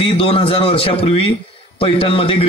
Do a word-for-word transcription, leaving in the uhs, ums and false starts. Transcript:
ती दोन हजार वर्षापूर्वी पैठणमध्ये.